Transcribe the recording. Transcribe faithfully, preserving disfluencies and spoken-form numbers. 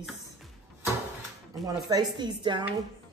I wanna face these down.